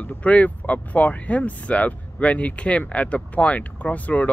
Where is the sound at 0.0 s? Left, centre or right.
Left.